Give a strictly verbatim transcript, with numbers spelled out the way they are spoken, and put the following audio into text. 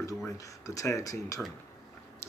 During the tag team tournament.